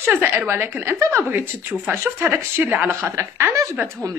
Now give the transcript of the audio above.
الجزائر، ولكن انت ما بغيتش تشوفها. شفت هذاك الشيء اللي على خاطرك أنا جبتهم.